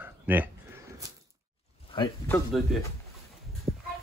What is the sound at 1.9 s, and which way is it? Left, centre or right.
Speech, centre.